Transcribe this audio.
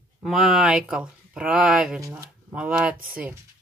Майкл. Правильно. Молодцы.